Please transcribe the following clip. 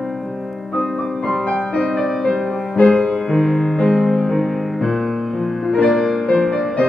(no speech)